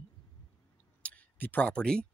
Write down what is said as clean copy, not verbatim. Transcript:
the property.